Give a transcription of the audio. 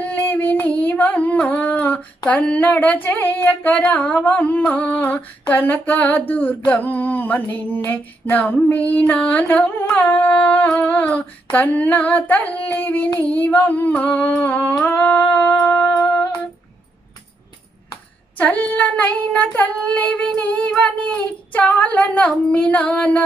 తల్లివి నీవమ్మా, కన్నడ చేయక రావమ్మా, కనక దుర్గమ్మ నిన్నే నమ్మినానమ్మా, కన్నా తల్లివి నీవమ్మా. చల్లనైన తల్లివి నీవని చాలా నమ్మినాన.